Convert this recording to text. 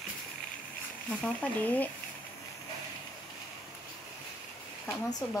Nggak apa-apa, Dek. Kak masuk.